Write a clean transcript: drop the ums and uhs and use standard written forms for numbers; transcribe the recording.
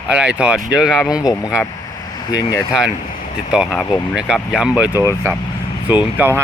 อะไรถอดเยอะครับของผมครับ เพียงแต่ท่านติดต่อหาผมนะครับ ย้ำเบอร์โทรศัพท์ 095